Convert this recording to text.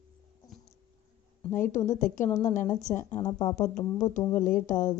Night வந்து தைக்கணும்னு தான் நினச்சேன். ஆனால் பாப்பா ரொம்ப தூங்க லேட் ஆகுது.